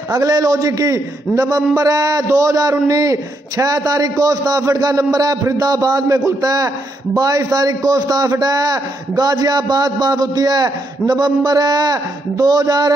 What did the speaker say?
अगले लॉजिक की नवंबर है 2019, 6 तारीख को 67 का नंबर है, फरीदाबाद में खुलता है। 22 तारीख को 67 है, गाजियाबाद पास होती है। नवंबर है 2000।